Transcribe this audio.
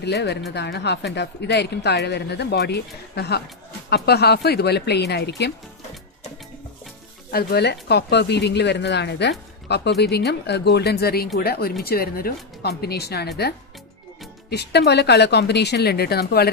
വരുന്നതാണ്. Half and half ഇതായിരിക്കും താഴെ വരുന്നത്. Body upper half ഇതുപോലെ പ്ലെയിൻ ആയിരിക്കും. അതുപോലെ കോപ്പർ വീവിംഗിൽ വരുന്നതാണിത്. കോപ്പർ വീവിങ്ങും ഗോൾഡൻ സെറിയും കൂടെ ഒരുമിച്ച് വരുന്നൊരു കോമ്പിനേഷനാണിത്. ഇഷ്ടം പോലെ കളർ കോമ്പിനേഷനിലുണ്ട് കേട്ടോ. നമുക്ക് വളരെ